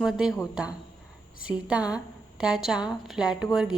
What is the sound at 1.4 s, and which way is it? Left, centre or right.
A woman's voice, centre.